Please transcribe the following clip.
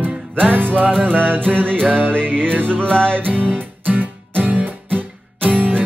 That's what I learned in the early years of life.